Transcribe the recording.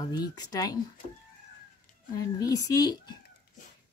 A week's time, and we see.